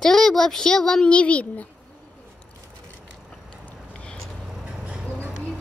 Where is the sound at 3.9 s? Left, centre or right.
Centre.